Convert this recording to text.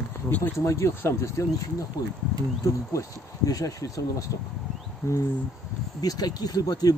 И поэтому могилах сам ты сделал, ничего не находит. Только кости, лежащие лицом на восток. Без каких-либо атрибутов.